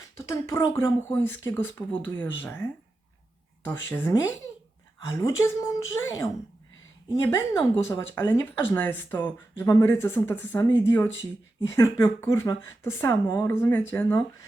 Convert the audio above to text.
To ten program Uchońskiego spowoduje, że to się zmieni, a ludzie zmądrzeją i nie będą głosować, ale nieważne jest to, że w Ameryce są tacy sami idioci i robią kurwa to samo, rozumiecie, no.